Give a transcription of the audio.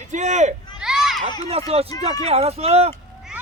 있지? 안 끝났어. 침착해, 알았어?